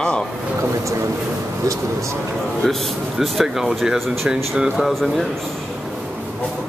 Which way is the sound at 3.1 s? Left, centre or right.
Centre.